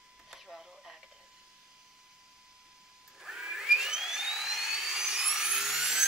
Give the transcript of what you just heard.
Throttle active.